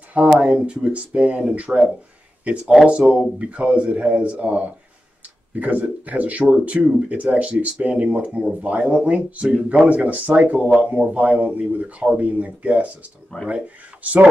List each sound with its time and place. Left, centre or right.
0.4 s speech: right
2.6 s speech: centre; by 12.9 s right
13.3 s speech: left
14.0 s speech: right